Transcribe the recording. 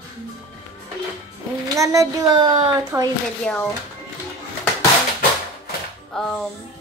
I'm gonna do a toy video.